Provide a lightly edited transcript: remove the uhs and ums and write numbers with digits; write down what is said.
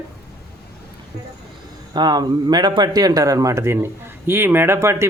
మెడపట్టి అంటారనమాట దీన్ని. ఈ మెడపట్టి.